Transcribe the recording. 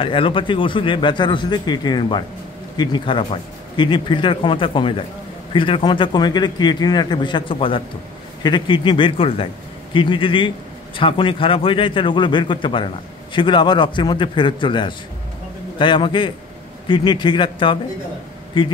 আর allopathic ওষুধে, ব্যথার ওষুধে ক্রিয়েটিনিন বাড়ে, কিডনি খারাপ হয়, কিডনি ফিল্টার ক্ষমতা কমে যায়। ফিল্টার ক্ষমতা কমে গেলে ক্রিয়েটিনিন একটা বিষাক্ত পদার্থ, সেটা কিডনি বের করে দেয়। কিডনি যদি ছাঁকুনি খারাপ হয়ে যায় তাহলে ওগুলো বের করতে পারে না, সেগুলো আবার রক্তের মধ্যে ফেরত চলে আসে। তাই আমাকে কিডনি ঠিক রাখতে হবে। কিডনি।